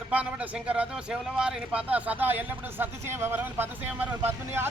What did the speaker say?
గర్భానబడ్డ శంకరరాజు శివుల వారిని పద సదా ఎల్లప్పుడూ సతసేవ వరమని పదసేవ వరమని పద్మిని.